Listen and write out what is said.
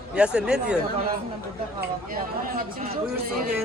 Ya sen ne diyorsun? Buyursun.